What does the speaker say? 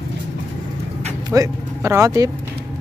Ui, bra tipp.